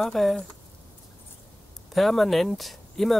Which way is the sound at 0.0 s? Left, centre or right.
Centre.